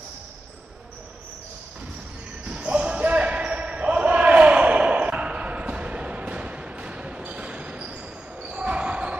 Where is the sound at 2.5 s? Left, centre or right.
Right.